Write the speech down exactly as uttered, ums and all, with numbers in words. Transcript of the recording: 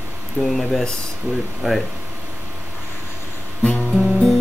Doing my best with it. Alright.